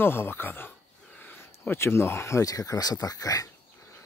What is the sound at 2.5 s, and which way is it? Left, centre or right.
Speech, left.